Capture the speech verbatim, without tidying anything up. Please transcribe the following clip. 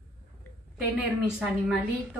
Tener mis animalitos.